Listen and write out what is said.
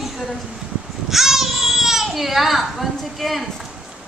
One second.